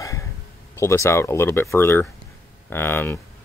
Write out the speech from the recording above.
Pull this out a little bit further.